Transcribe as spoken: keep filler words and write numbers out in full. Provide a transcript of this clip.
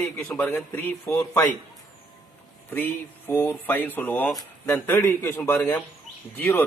Equation பாருங்க, three four five, three four five சொல்லுவோம். Then third equation பாருங்க, zero.